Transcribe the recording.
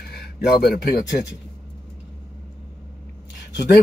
Y'all better pay attention. So today